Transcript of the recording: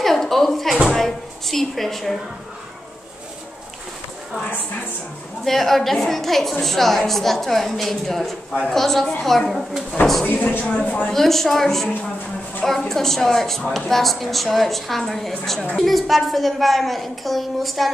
Held all the time by sea pressure. There are different types of sharks that are endangered because of harbour purpose. Blue sharks, orca sharks, basking sharks, hammerhead sharks. Pollution is bad for the environment and killing most animals.